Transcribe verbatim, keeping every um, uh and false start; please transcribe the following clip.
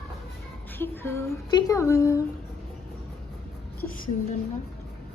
Peekaboo, কি সুন্দর না?